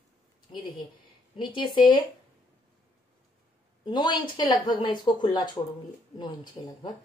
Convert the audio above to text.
ये देखिए नीचे से 9 इंच के लगभग मैं इसको खुला छोड़ूंगी, 9 इंच के लगभग।